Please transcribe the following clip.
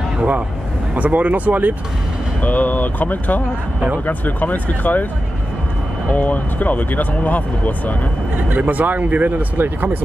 Oha. Was haben wir heute noch so erlebt? Comic-Tag, haben wir ganz viele Comics gekrallt. Und genau, wir gehen das noch im Hafengeburtstag. Ne? Ich würde mal sagen, wir werden das vielleicht die Comics.